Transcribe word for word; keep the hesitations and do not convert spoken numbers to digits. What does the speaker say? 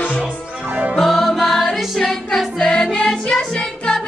Bo Marysieńka chce mieć Jasieńka.